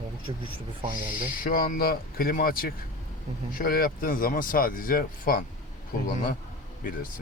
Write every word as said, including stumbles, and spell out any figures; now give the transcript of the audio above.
Oldukça güçlü bir fan geldi. Şu anda klima açık. Hı hı. Şöyle yaptığın zaman sadece fan kullanabilirsin.